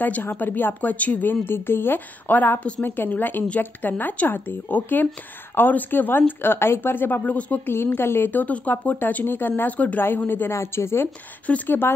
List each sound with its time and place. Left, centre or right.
0.0 s a woman's voice: left
7.3 s speech: left
7.6 s a woman's voice: left
10.5 s speech: left
11.4 s speech: left